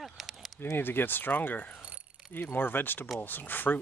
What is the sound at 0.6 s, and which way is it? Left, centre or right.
Speech, left.